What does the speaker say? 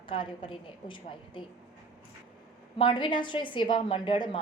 કાર્યો કરીને ઉજવાઈ હતી. માંડવીના શ્રી સેવા મંડળ.